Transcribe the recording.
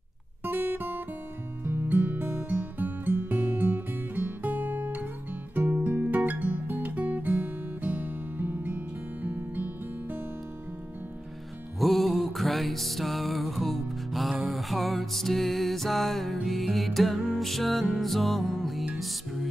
O Christ, our hope, our heart's desire, redemption's only spring.